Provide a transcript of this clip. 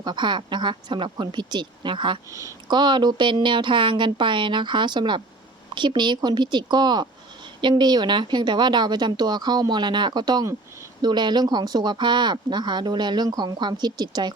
ขภาพนะคะสำหรับคนพิจิกนะคะ ก็ดูเป็นแนวทางกันไปนะคะสำหรับคลิปนี้คนพิจิกก็ ยังดีอยู่นะ เพียงแต่ว่าดาวประจำตัวเข้ามรณะก็ต้องดูแลเรื่องของสุขภาพนะคะ ดูแลเรื่องของความคิดจิตใจ